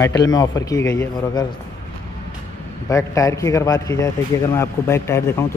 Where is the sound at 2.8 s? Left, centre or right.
Centre.